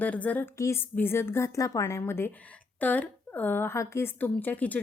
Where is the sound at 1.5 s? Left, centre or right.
Left.